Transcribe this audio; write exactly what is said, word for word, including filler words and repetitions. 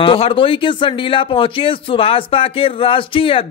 तो हरदोई के संडीला पहुंचे सुभाषपा के राष्ट्रीय।